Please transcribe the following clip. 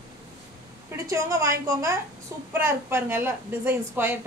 பிடிச்சவங்க வாங்கிக்கோங்க. சூப்பராக இருக்கு பாருங்க, எல்லாம் டிசைன் ஸ்கொயர்.